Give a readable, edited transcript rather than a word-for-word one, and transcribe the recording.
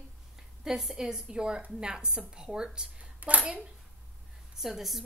This is your mat support button. So this is